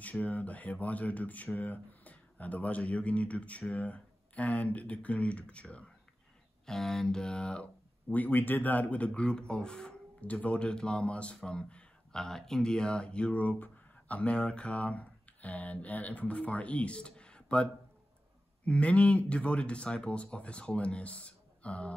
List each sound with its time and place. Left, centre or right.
0.0 s speech: left
6.6 s speech: centre
8.1 s speech: left; by 9.9 s centre
10.2 s speech: left
18.7 s speech: left